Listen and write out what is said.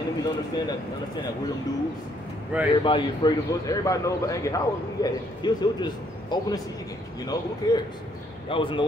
Enemies understand that we're them dudes. Right. Everybody afraid of us. Everybody know about Angus Howard. Yeah, he'll just open the sea again. You know, who cares? That was in the